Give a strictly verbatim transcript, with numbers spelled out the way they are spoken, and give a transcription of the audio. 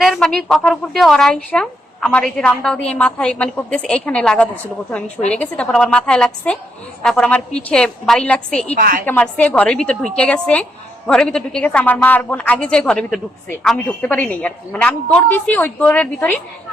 মানে কথার উপর দিয়ে ওরা আইসা আমার এই যে রামদাও দিয়ে মাথায় মানে কোপ দিয়েছে, এইখানে লাগা দিয়েছিল প্রথমে, আমি সরে গেছি, তারপর আমার মাথায় লাগছে, তারপর আমার পিঠে বাড়ি লাগছে, ইট ফিটকে মারছে, ঘরের ভিতর ঢুকে গেছে, ঘরের ভিতর ঢুকে গেছে। আমার মা আর বোন আগে যে ঘরের ভিতর ঢুকছে, আমি ঢুকতে পারি নাই আর কি, মানে আমি দৌড় দিছি, ওই দৌড়ের ভিতরেই।